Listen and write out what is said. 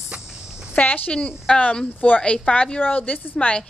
Fashion for a 5-year-old. This is my